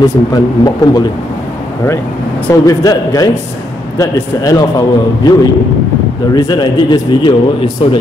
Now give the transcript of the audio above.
Simpan mop pun boleh. Alright, so with that guys, that is the end of our viewing. The reason I did this video is so that